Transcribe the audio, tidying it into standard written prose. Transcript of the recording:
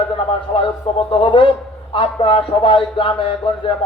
জন্য আমরা সবাই ঐক্যবদ্ধ হব। আপনারা সবাই গ্রামে গঞ্জে।